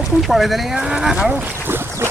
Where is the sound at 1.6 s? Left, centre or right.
Right.